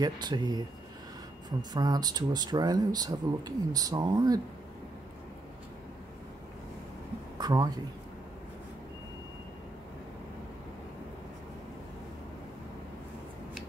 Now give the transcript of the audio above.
Get to here from France to Australia. Let's have a look inside. Crikey.